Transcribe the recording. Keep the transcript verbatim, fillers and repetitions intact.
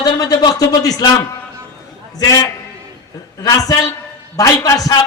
মধ্যে বক্তব্য দিছিলাম যে রাসেল ভাইপার সাপ।